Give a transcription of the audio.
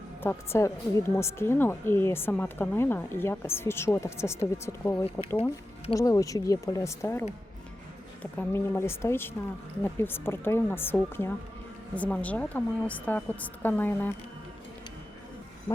Так, це від Moschino і сама тканина, як в світшотах, це 100% котон, можливо, чуть є поліестеру. Така мінімалістична, напівспортивна сукня з манжетами ось так от з тканини.